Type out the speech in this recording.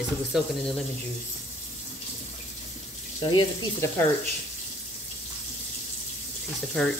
It was soaking in the lemon juice. So here's a piece of the perch. Piece of perch.